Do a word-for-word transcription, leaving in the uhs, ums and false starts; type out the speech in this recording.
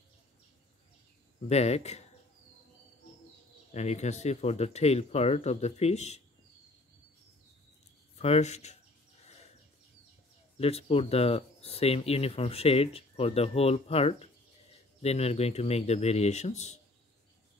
Back, and you can see for the tail part of the fish. First, let's put the same uniform shade for the whole part, then we are going to make the variations.